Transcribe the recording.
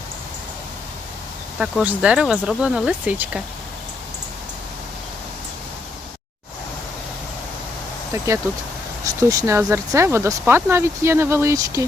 Також з дерева зроблена лисичка. Таке тут штучне озерце, водоспад навіть є невеличкий.